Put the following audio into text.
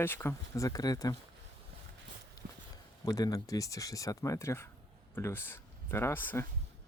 Закрите. Будинок 260 метрів, плюс тераси.